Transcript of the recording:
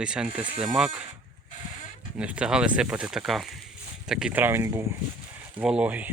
Антислимак. Не встигали сипати, такий травень був вологий.